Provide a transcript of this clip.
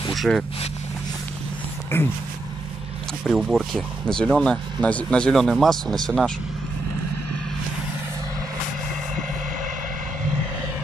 Уже при уборке на зеленую массу, на сенаж.